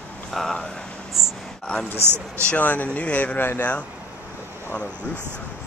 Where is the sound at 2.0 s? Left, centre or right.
Right.